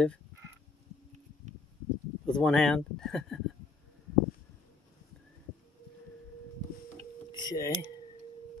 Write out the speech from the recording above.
With one hand. Okay.